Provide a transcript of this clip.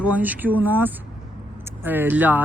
Парктронічки у нас.